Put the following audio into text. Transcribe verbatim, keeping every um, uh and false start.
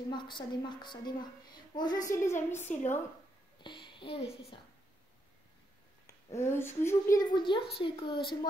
Démarque, ça démarque, ça démarque. Bon, je sais les amis, c'est long. Et oui, c'est ça. Euh, ce que j'ai oublié de vous dire, c'est que c'est moi.